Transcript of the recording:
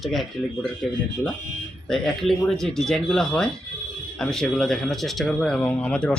টাকা অ্যাক্রিলিক বোর্ডের ক্যাবিনেটগুলো। তাই অ্যাক্রিলিক বোর্ডের যে ডিজাইনগুলো হয় আমি সেগুলো দেখানোর চেষ্টা করবো এবং আমাদের।